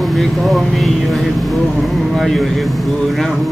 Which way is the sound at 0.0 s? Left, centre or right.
Centre.